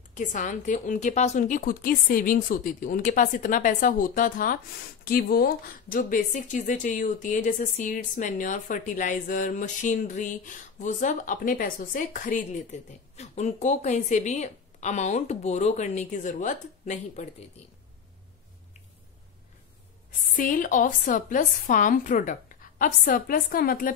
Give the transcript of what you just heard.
किसान थे उनके पास उनकी खुद की सेविंग्स होती थी, उनके पास इतना पैसा होता था कि वो जो बेसिक चीजें चाहिए होती है जैसे seeds, manure, fertiliser, machinery, वो सब अपने पैसों से खरीद लेते थे। उनको कहीं से भी अमाउंट बोरो करने की जरूरत नहीं पड़ती थी। Sale of surplus farm product. अब सरप्लस का मतलब